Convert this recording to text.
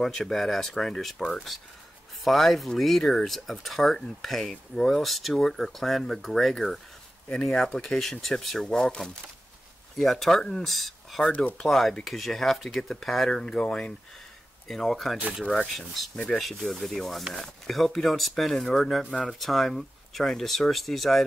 Bunch of badass grinder sparks. 5 liters of tartan paint, Royal Stewart or Clan MacGregor. Any application tips are welcome. Yeah, tartan's hard to apply because you have to get the pattern going in all kinds of directions. Maybe I should do a video on that. I hope you don't spend an inordinate amount of time trying to source these items.